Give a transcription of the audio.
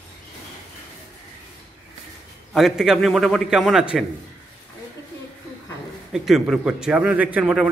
আগের থেকে আপনি মোটামুটি কেমন আছেন? একটু ইমপ্রুভ করছে। আপনিও দেখছেন মোটামুটি।